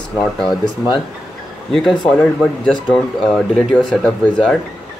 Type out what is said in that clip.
Not this month. You can follow it, but just don't delete your setup wizard.